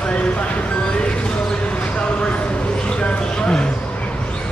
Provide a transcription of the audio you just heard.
Back into the lead. They'll be celebrating down the straight.